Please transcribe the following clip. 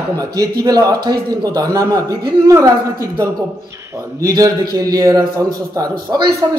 त्यति बेला 28 दिनको धरनामा विभिन्न राजनीतिक दलको लिडरदेखि लिएर सङ्घ संस्थाहरू सबै।